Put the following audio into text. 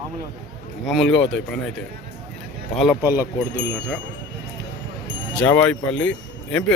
మామూలుగా అవుతాయి పని అయితే. పాలపల్ల కోడిదుల్లట. జావాయిపల్లి. ఏం పేరు?